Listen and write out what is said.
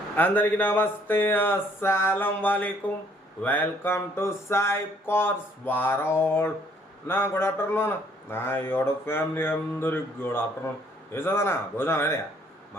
అందరికీ నమస్తే, అస్సలం వాలేకుమ్. Welcome to Saif cars world. నా గుడ్ ఆఫ్టర్నూన్. నా యోడ ఫ్యామిలీ అందరికి గుడ్ ఆఫ్టర్నూన్. ఏ చదనా భోజనం?